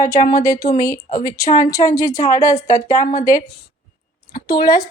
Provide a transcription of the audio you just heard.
राज्यामध्ये तुम्ही छान छान जी झाडं असतात त्यामध्ये तुळस.